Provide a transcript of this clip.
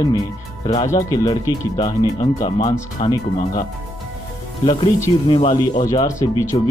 में राजा के लड़के की दाहिने अंग का मांस खाने को मांगा। लकड़ी चीरने वाली औजार से बीचों।